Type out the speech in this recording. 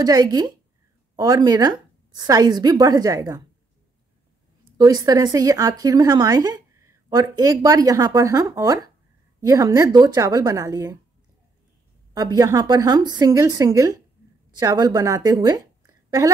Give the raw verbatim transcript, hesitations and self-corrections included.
जाएगी और मेरा साइज भी बढ़ जाएगा। तो इस तरह से ये आखिर में हम आए हैं और एक बार यहाँ पर हम और ये हमने दो चावल बना लिए। अब यहाँ पर हम सिंगल सिंगल चावल बनाते हुए पहला।